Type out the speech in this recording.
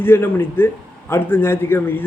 இது என்ன பண்ணிட்டு அடுத்த ஞாயிற்றுக்கிழமை இது.